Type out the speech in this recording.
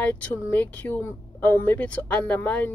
To make you, or maybe to undermine.